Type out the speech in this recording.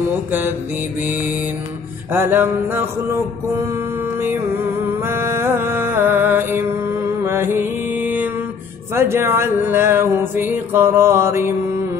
للمكذبين. ألم نخلقكم من ماء مهين فجعلناه في قرار.